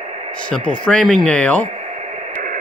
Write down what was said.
Simple framing nail.